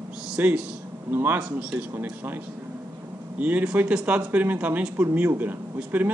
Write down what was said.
Seis, no máximo seis conexões. E ele foi testado experimentalmente por Milgram. O experimento